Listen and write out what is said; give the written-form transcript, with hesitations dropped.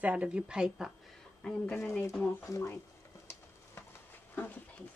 Out of your paper. I am going to need more for my other piece.